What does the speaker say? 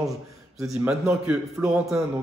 Je vous ai dit maintenant que Florentin,